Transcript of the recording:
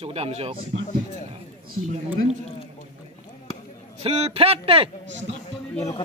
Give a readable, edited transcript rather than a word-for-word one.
Jok damjok. Silpete.